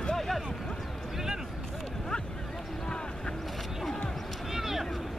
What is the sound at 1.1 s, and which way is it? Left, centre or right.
Vehicle, centre.